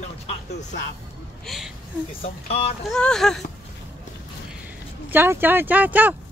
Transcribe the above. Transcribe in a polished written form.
ចង់ឆក់ទូរស័ព្ទគេសុំថត ចុះចុះចុះចុះ។